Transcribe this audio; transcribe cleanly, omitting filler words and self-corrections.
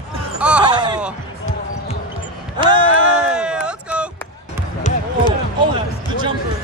Oh! Hey, let's go! Oh, the jumper.